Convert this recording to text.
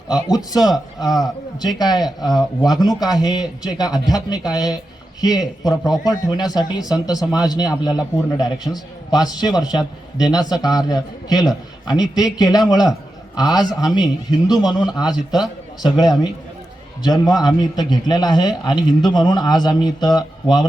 उच्च जे काय वागणूक आहे, जे काय आध्यात्मिक आहे, हे प्रॉपर ठेवण्यासाठी संत समाजने आपल्याला पूर्ण डायरेक्शन्स 500 वर्षात देण्याचं कार्य केलं आणि ते केल्यामुळं आज आम्ही हिंदू म्हणून आज इथं सगळे आम्ही जन्म आम्ही इथं घेतलेला आहे आणि हिंदू म्हणून आज आम्ही इथं वावर.